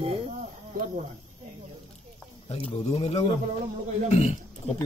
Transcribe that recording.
அதுக்கு இப்போ எதுவும் இல்லை.